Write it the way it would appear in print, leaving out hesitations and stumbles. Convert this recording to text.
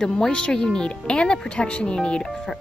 The moisture you need and the protection you need for